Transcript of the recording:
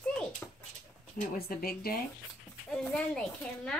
Day. It was the big day? And then they came out.